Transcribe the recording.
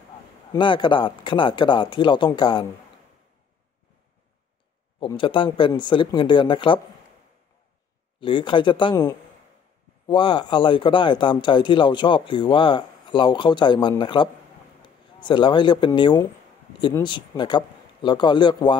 หน้ากระดาษขนาดกระดาษที่เราต้องการ ผมจะตั้งเป็นสลิปเงินเดือนนะครับ หรือใครจะตั้งว่าอะไรก็ได้ตามใจที่เราชอบหรือว่าเราเข้าใจมันนะครับ เสร็จแล้วให้เลือกเป็นนิ้ว inch นะครับ แล้วก็เลือก